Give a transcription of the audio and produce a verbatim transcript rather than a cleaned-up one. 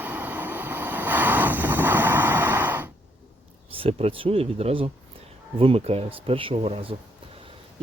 Все працює, відразу вимикає з першого разу.